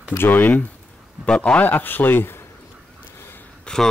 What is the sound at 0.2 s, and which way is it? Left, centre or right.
Speech, left.